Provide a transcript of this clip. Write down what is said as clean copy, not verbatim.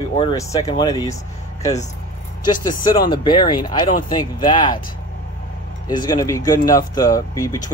Order a second one of these, because just to sit on the bearing, I don't think that is going to be good enough to be between.